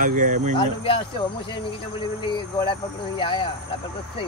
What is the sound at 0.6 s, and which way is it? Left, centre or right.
Speech, centre.